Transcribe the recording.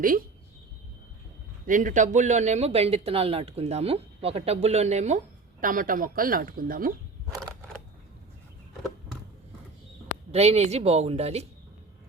రెండు టబ్బుల్లోనేమో బెండిత్తనాలు నాటుకుందాము, ఒక టబ్బులోనేమో టమాటా మొక్కలు నాటుకుందాము. డ్రైనేజీ బాగుండాలి.